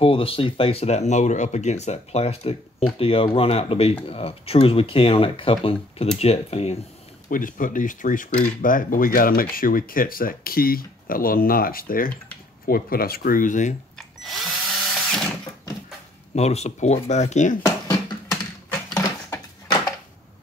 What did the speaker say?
Pull the C face of that motor up against that plastic. Want the run out to be true as we can on that coupling to the jet fan. We just put these three screws back, but we got to make sure we catch that key, that little notch there, before we put our screws in. Motor support back in.